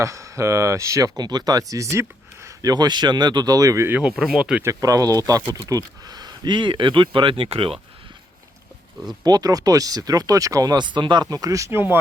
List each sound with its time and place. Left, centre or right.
0.0 s speech: right
2.6 s speech: right
3.8 s speech: centre
4.2 s speech: centre
4.6 s speech: right
9.2 s speech: right
10.8 s speech: right
11.3 s speech: right
11.7 s speech: right